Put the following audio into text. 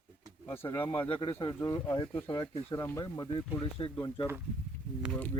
हा सगळा माझ्याकडे जो आहे तो सगळा केशर आंबा आहे. मध्ये थोडेसे एक दोन चार.